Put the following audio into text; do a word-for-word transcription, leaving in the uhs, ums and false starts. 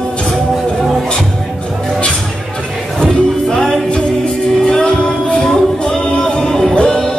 Find a place to go.